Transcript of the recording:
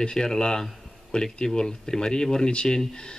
Refer la colectivul Primăriei Vorniceni.